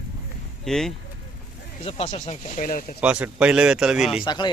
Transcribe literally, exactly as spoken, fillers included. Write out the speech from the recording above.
हे? तुझं पासष्ट सांगतो पहिल्या. पासष्ट, पहिल्या वेताला वेली. सकाळी.